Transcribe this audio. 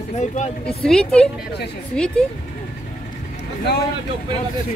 Sweetie? Sweetie? No, not sweet.